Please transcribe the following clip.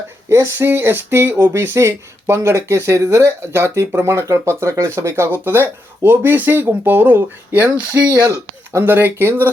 SC, ST, OBC ಪಂಗಡಕ್ಕೆ ಸೇರಿದರೆ ಜಾತಿ ಪ್ರಮಾಣ ಪತ್ರ ಕಳಿಸಬೇಕಾಗುತ್ತದೆ. OBC ಗುಂಪವರು NCL ಅಂದರೆ ಕೇಂದ್ರ.